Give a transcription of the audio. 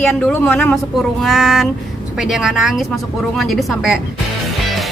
Dulu Moana masuk kurungan supaya dia nggak nangis, masuk kurungan, jadi sampai.